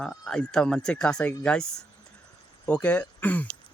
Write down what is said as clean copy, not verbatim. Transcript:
ఇంత మంచిగా కాసాయి గాయస్. ఓకే.